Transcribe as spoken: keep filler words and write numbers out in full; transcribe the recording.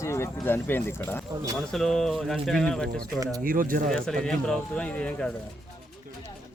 వ్యక్తి చనిపోయింది ఇక్కడ. మనుషులు చనిపోయినా కానీ పట్టించుకోరా? ఈ రోజు అసలు ఇదేం ప్రభుత్వం, ఇది ఏం కాదు.